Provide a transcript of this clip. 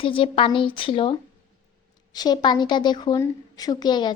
যে পানি ছিল সেই পানিটা দেখুন শুকিয়ে গেছে।